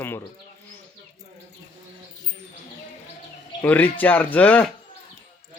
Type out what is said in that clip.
समोर रिचार्ज.